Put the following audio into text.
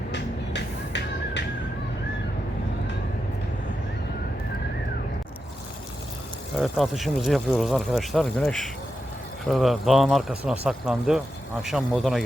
Evet, atışımızı yapıyoruz arkadaşlar. Güneş şöyle dağın arkasına saklandı. Akşam moduna.